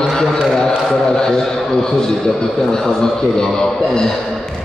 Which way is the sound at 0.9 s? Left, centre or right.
Centre.